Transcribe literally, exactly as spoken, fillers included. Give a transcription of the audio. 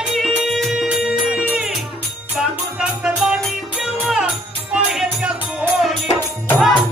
साधू संत दानी देवा पाहे त्या सोयी.